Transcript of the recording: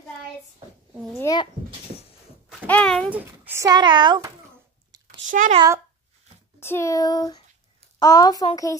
Guys. Yep. And shout out to all phone case.